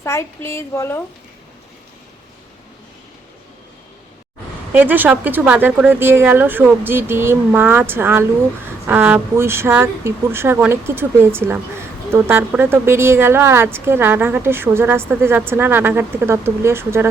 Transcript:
Side please বলো। এই যে সব কিছু বাজার করে দিয়ে গেল, সবজি, ডিম, মাছ, আলু, পুঁই শাক, পিপুল শাক, অনেক কিছু পেয়েছিলাম। তো তারপরে তো বেরিয়ে গেল। আর আজকে রানাঘাটের সোজা রাস্তাতে যাচ্ছে না, রানাঘাট থেকে দত্তপুলিয়া সোজা।